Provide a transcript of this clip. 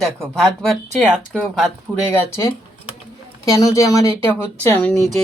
দেখো ভাত বাড়ছে, আজকেও ভাত পুড়ে গেছে। কেন যে আমার এটা হচ্ছে আমি নিজে।